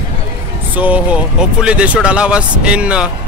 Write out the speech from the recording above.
So hopefully they should allow us in.